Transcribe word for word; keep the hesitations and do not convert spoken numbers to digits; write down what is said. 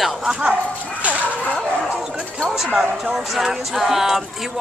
Aha. Okay. Well, he's good. Tell us about him. Tell us how he is with people. Um, he.